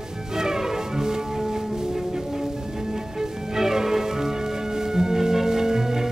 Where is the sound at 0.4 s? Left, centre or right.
Centre.